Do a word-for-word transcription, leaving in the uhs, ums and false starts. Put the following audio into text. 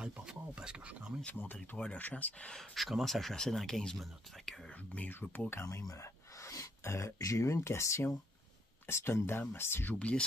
Parle pas fort parce que je suis quand même sur mon territoire de chasse. Je commence à chasser dans quinze minutes. Fait que, mais je veux pas quand même... Euh, euh, j'ai eu une question. C'est une dame, si j'ai oublié.